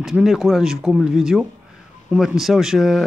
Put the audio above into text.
نتمنى يكون عجبكم الفيديو، وما تنساوش.